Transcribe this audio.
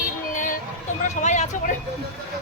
তোমরা সবাই আছো।